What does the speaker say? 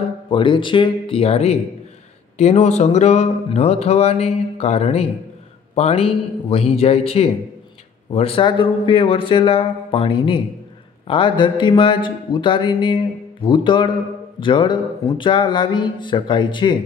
પડે છે ત્યારે તેનો સંગ્રહ ન થવાને કારણે પાણી વહી જાય છે. વરસાદ રૂપે વરસેલા પાણીને આ ધરતીમાં જ ઉતારીને ભૂતળ જળ ઊંચા લાવી શકાય છે.